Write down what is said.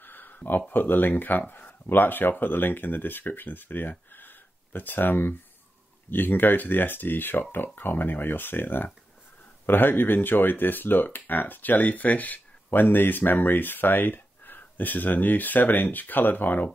I'll put the link up. Well, actually, I'll put the link in the description of this video. But you can go to the sdeshop.com anyway, you'll see it there. But I hope you've enjoyed this look at Jellyfish, When These Memories Fade. This is a new 7-inch coloured vinyl